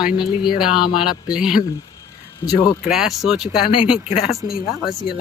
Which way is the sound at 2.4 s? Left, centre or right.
Centre.